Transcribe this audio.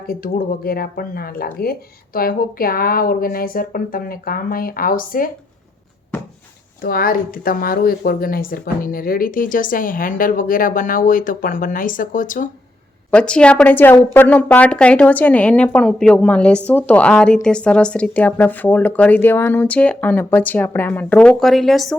કે ધૂળ વગેરે પણ ના લાગે. તો I hope કે આ ઓર્ગેનાઇઝર પણ તમને કામ અહીં આવશે. તો આ રીતે તમારું એક ઓર્ગેનાઇઝર બનીને રેડી થઈ જશે. અહીંયા હેન્ડલ વગેરે બનાવવું હોય તો પણ બનાવી શકો છો. પછી આપણે જે આ ઉપરનો પાર્ટ કાઢ્યો છે ને, એને પણ ઉપયોગમાં લેશું. તો આ રીતે સરસ રીતે આપણે ફોલ્ડ કરી દેવાનું છે અને પછી આપણે આમાં ડ્રો કરી લેશું.